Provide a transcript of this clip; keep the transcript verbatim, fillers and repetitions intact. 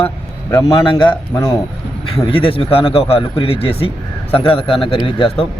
బ్రహ్మాండంగా మనం విజయదశమి కానుకగా ఒక లుక్ రిలీజ్ చేసి సంక్రాంతి కానుకగా రిలీజ్ చేస్తాం.